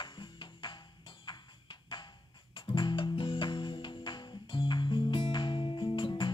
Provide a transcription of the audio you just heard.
(no speech)